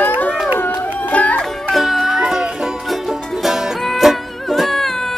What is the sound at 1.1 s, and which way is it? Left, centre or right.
Music, left.